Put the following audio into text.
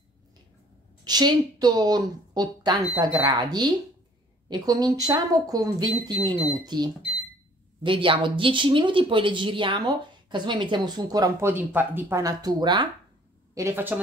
180 gradi e cominciamo con 20 minuti. Vediamo, 10 minuti, poi le giriamo, casomai mettiamo su ancora un po' di panatura e le facciamo.